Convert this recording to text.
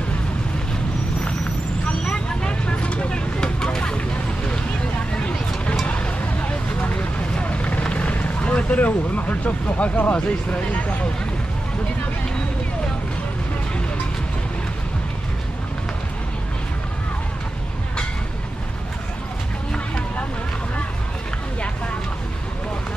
לא, תראו, מה חשבתו אחר כך, זה ישראלים ככה עושים.